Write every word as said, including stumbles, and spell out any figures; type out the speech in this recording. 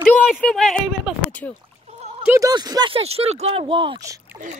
Do I feel my I my phone too? Dude, don't splash, I swear to God, watch.